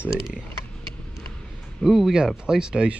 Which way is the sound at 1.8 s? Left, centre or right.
Centre.